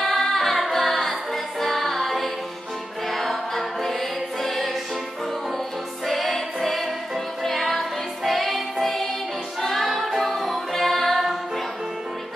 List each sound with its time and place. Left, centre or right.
0.0 s music: centre
3.1 s choir: centre
6.0 s music: centre